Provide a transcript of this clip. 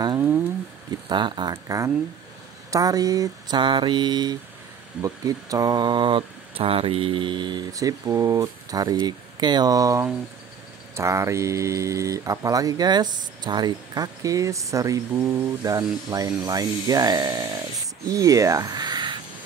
Kita akan cari-cari bekicot, cari siput, cari keong, cari apalagi guys, cari kaki seribu dan lain-lain guys. Iya.